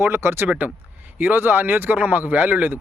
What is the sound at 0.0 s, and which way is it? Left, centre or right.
Speech, right.